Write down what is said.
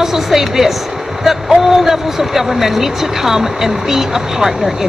Also say this, that all levels of government need to come and be a partner in.